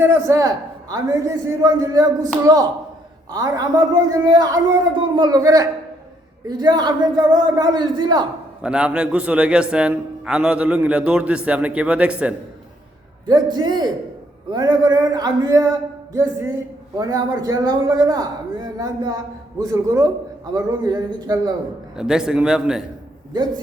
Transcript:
আছে, আমি গেছি রঙ্গিলিয়া গুছল, আর আমার রঙ্গিলিয়া আনোয়ারে দৌড় মারলো করে। এটা আপনার দ্বারা নালিশ দিলাম। মানে আপনি গোসলে গেছেন, আনোয়ার লুঙ্গিলে দৌড় দিচ্ছে, আপনি কেভাবে দেখছেন? দেখছি, মনে করেন আমি গেছি, মানে আমার খেললাম লাগে না, আমি নাম না গোসল করো, আমার রঙ্গিলা খেললাম। দেখছেন কিংবা আপনি? দেখছি।